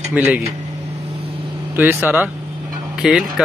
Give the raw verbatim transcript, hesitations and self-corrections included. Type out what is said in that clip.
मिलेगी। तो ये सारा खेल।